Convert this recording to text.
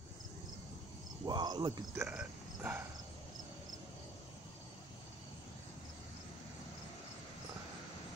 Wow, look at that.